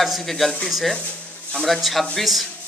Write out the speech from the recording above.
के गलती से हमरा 26।